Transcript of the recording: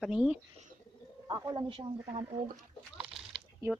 Kani. Ako lang ni siyang butangan og.